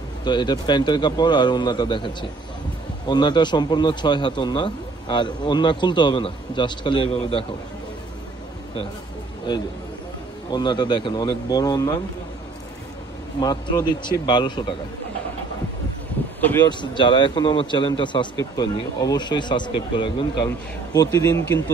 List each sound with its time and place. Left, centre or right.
0.2 s a man's voice: centre
9.5 s speech: centre
13.4 s a man's voice: centre
16.6 s a man's voice: centre